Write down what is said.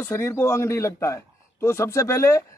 शरीर को अंग नहीं लगता है। तो सबसे पहले।